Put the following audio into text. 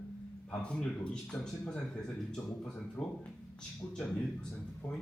반품률도 20.7%에서 1.5%로 19.1%포인트.